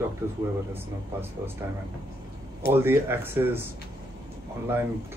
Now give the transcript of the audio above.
Doctors, whoever has passed first time, and all the access, online.